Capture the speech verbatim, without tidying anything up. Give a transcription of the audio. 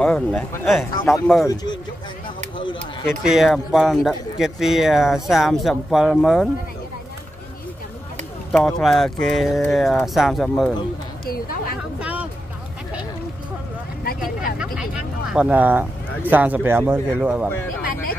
ម៉ឺនណាអេដប់ម៉ឺនគេទាប្រាំពីរគេទាសាមសិបប្រាំពីរម៉ឺនតថ្លៃឲ្យគេសាមសិបម៉ឺន Chiều tối ăn cũng sao? ប៉ុន្តែសាមសិបប្រាំម៉ឺនគេលក់ឲ្យបាត់។